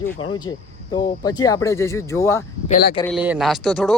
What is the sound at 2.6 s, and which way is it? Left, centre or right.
Speech, left.